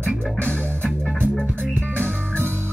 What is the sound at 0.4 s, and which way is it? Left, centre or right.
Music, left.